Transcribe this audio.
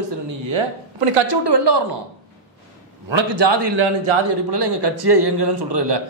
நீ இப்ப நீ கட்சி விட்டு வெளில வரணும். உனக்கு ஜாதி இல்லை, நீ ஜாதி அடிப்படையில் எங்க கட்சியே இயங்குதுன்னு சொல்றது இல்லை.